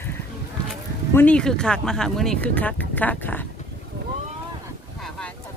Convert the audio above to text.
มื้อนี้คือคักนะคะ มื้อนี้คือคักคักค่ะ